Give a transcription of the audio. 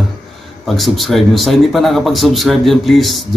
Pag-subscribe nyo. Sa hindi pa nakapag-subscribe dyan, please.